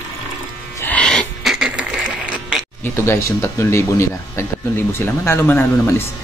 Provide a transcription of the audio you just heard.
Ito guys, yung 3,000 nila. Tag 3,000 sila. Manalo-manalo naman is.